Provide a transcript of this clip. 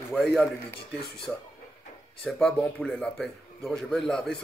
Vous voyez, il y a l'humidité sur ça. C'est pas bon pour les lapins. Donc je vais laver ça.